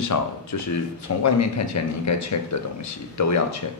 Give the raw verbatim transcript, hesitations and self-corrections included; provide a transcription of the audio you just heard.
少就是从外面看起来你应该 check 的东西都要 check。